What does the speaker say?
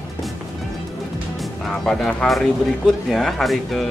Nah, pada hari berikutnya, hari ke